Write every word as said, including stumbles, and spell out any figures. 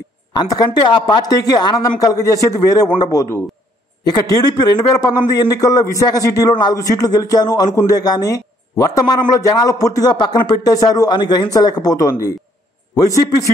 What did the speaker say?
అంతకంటే ఆ పార్టీకి ఆనందం కలగజేసేది వేరే ఉండబోదు. ఇక టీడీపీ రెండు వేల పంతొమ్మిది ఎన్నికల్లో విశాఖ సిటీలో నాలుగు సీట్లు గెలిచాను అనుకుందే కానీ వర్తమానంలో జనాలు పూర్తిగా పక్కన పెట్టేశారు అని గ్రహించలేకపోతోంది. వైసీపీ.